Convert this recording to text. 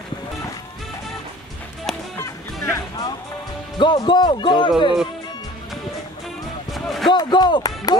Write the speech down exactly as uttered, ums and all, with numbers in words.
Go, go, go, Go, go, go. Go, go, go.